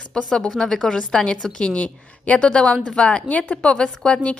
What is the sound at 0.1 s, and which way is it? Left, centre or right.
A woman's voice, centre.